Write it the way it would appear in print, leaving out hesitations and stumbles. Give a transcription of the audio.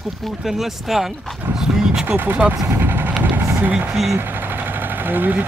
Kupuju tenhle stan, sluníčko pořád svítí.